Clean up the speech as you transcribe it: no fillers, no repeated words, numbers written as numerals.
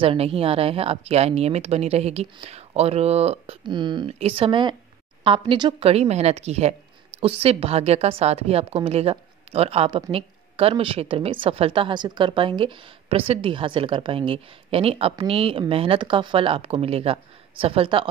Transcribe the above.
नहीं आ रहे हैं, आपकी आय नियमित बनी रहेगी। और इस समय आपने जो कड़ी मेहनत की है उससे भाग्य का साथ भी आपको मिलेगा और आप अपने कर्म क्षेत्र में सफलता हासिल कर पाएंगे, प्रसिद्धि हासिल कर पाएंगे, यानी अपनी मेहनत का फल आपको मिलेगा, सफलता।